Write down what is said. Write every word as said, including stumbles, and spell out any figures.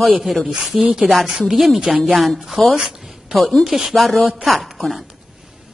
های تروریستی که در سوریه می جنگند خواست تا این کشور را ترک کنند.